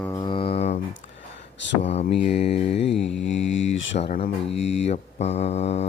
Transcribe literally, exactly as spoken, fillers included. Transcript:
சுவாமியே சரணமையப்பா.